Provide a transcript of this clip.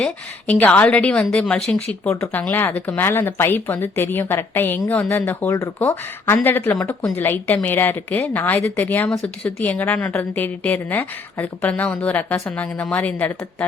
இங்கே ஆல்ரெடி வந்து mulching sheet போட்டிருக்காங்களே, அதுக்கு மேலே அந்த பைப் வந்து தெரியும் கரெக்டாக எங்கே வந்து அந்த ஹோல் இருக்கோ அந்த இடத்துல மட்டும் கொஞ்சம் லைட்டாக மேடாக இருக்குது. நான் இது தெரியாமல் சுற்றி சுற்றி எங்கடா நடுறதுன்னு தேடிட்டே இருந்தேன். அதுக்கப்புறம் தான் வந்து ஒரு அக்கா சொன்னாங்க, இந்த மாதிரி இந்த இடத்த.